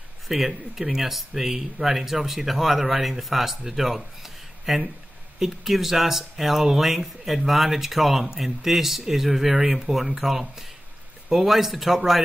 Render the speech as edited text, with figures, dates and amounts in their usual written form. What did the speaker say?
Figure giving us the ratings. Obviously, the higher the rating, the faster the dog. And it gives us our length advantage column, and this is a very important column. Always the top rated.